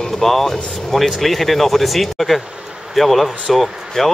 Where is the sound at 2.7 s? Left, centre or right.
Centre.